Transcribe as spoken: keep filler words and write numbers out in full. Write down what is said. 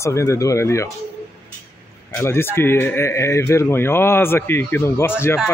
Vendedora ali, ó. Ela disse que é, é, é vergonhosa, que, que não gosta de